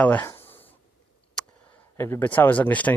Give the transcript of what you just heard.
Jak gdyby całe zagęszczenie.